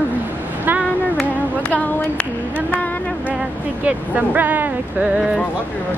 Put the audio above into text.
Monorail, we're going to the monorail to get some breakfast.